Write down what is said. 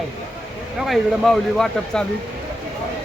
बघा इकडं माऊली वाटप चालू.